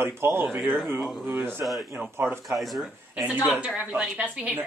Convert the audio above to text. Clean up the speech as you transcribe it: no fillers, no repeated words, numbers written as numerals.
Buddy Paul over here, who is you know, part of Kaiser. He's a doctor, everybody. Best behavior.